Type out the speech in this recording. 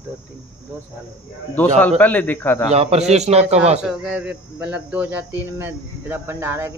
2 साल हो गए। 2 साल पहले देखा था। यहाँ पर शेषनाग का वास है। मतलब 2003 में जब भंडारा के।